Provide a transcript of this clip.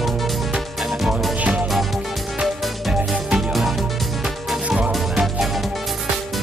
And Deutsche Bank, FBI and Scotland Yard.